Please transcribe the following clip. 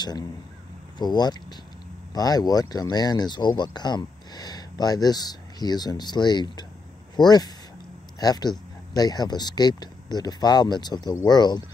For by what a man is overcome, by this he is enslaved. For if, after they have escaped the defilements of the world,